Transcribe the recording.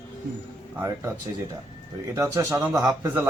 আর একটা হচ্ছে যেটা, তো এটা হচ্ছে সাধারণত হাফ ফেজে।